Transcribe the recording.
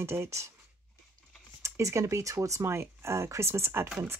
It is going to be towards my Christmas Advent.